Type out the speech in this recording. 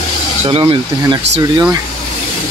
चलो मिलते हैं नेक्स्ट वीडियो में।